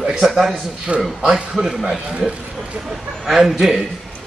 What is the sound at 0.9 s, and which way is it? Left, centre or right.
Speech, right.